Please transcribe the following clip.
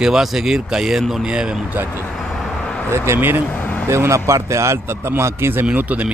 Que va a seguir cayendo nieve, muchachos. Es que miren, es una parte alta, estamos a 15 minutos de mi